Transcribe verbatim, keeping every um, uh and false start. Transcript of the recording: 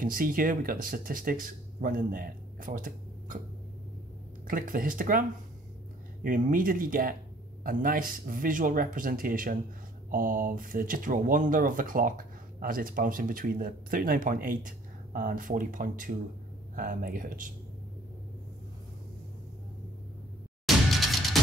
Can see here we got the statistics running there. If I was to cl- click the histogram, you immediately get a nice visual representation of the jitter or wander of the clock as it's bouncing between the thirty-nine point eight and forty point two uh, megahertz.